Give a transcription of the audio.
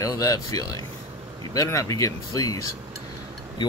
Know that feeling. You better not be getting fleas. You